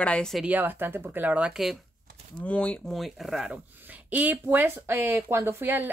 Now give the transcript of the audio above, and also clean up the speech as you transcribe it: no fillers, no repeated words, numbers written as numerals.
Agradecería bastante porque la verdad que muy, muy raro. Y pues cuando fui al,